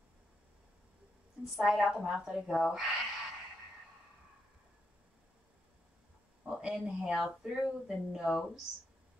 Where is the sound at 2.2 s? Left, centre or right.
Centre.